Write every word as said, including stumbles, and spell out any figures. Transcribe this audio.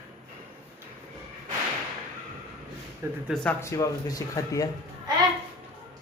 तर तिथं साक्षी बाबा कशी खाती आहे.